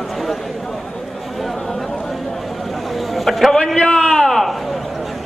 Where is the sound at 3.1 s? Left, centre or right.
Centre.